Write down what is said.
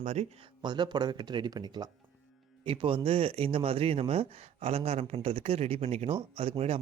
மாதிரி முதல்ல புடவை கட்டி ரெடி பண்ணிக்கலாம். இப்போ வந்து இந்த மாதிரி நம்ம அலங்காரம் பண்ணுறதுக்கு ரெடி பண்ணிக்கணும். அதுக்கு முன்னாடி.